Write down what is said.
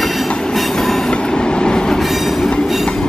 (no speech)